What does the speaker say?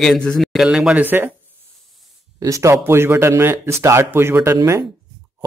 NCC निकलने के बाद इसे stop push button में, start push button में।